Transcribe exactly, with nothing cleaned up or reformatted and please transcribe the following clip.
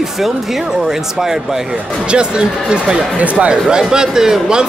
Filmed here or inspired by here? Just in, inspired. Inspired, right? But, but uh, one.